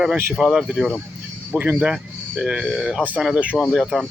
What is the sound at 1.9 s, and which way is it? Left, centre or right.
Speech, centre.